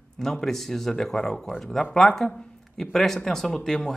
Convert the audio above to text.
Não precisa decorar o código da placa e preste atenção no termo.